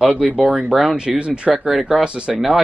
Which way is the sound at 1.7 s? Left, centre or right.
Centre.